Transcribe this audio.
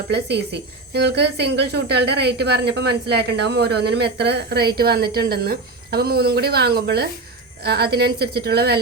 Plus CC. നിങ്ങൾക്ക് single ഷൂട്ടുകളുടെ rate പറഞ്ഞപ്പോൾ മനസ്സിലായിട്ടുണ്ടാവും ഓരോന്നിനും എത്ര റേറ്റ് വന്നിട്ടുണ്ടെന്ന്. അപ്പോൾ മൂന്നും കൂടി വാങ്ങുമ്പോൾ അതിനനുസരിച്ചിട്ടുള്ള വില.